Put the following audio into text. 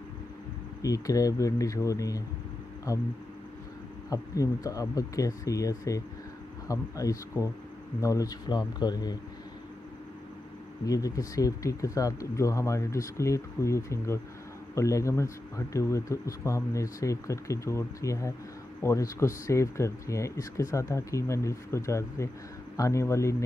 ये crepe bandage हो रही है। हम अपनी मुताबिक हैसियत से हम इसको नॉलेज फराहम कर रहे हैं। ये देखिए सेफ्टी के साथ जो हमारी डिस्लोकेट हुई फिंगर और लिगामेंट्स फटे हुए थे उसको हमने सेव करके जोड़ दिया है और इसको सेव कर दिया है। इसके साथ हकीम अनिफ को इजाज़त आने वाली।